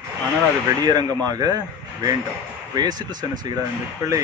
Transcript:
ஆனால் அது வெளியரங்கமாக வேண்டும். இப்போ இயேசு கிறிஸ்து என்ன செய்கிறார்? இந்த பிள்ளை.